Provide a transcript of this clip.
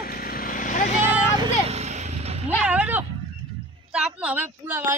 અરે આવું છે. હું હવે તો તાપનો હવે પૂરા.